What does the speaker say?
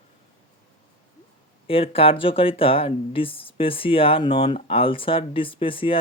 এর কার্যকারিতা ডিসপেপসিয়া, নন ulcer dyspepsia.